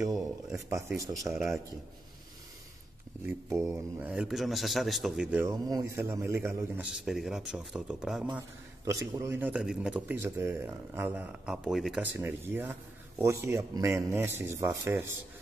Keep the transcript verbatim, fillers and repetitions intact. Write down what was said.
Ευπαθής το σαράκι. Λοιπόν, ελπίζω να σας άρεσε το βίντεο μου. Ήθελα με λίγα λόγια να σας περιγράψω αυτό το πράγμα. Το σίγουρο είναι ότι αντιμετωπίζεται, αλλά από ειδικά συνεργεία, όχι με ενέσεις, βαφές.